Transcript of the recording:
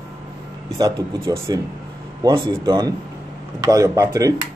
It's how to put your SIM. Once it's done, put your battery.